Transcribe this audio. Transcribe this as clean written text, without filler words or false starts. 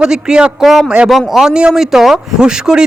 প্রতিক্রিয়া কম এবং অনিয়মিত ফুসকুড়ি।